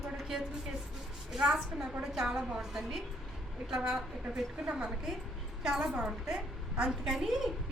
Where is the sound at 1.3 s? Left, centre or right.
Centre.